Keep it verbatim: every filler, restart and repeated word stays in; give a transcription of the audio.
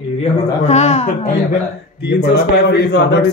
Area भी तो बड़ा है। हाँ। और इवन तीन सौ स्क्वायर फीट ज्यादा।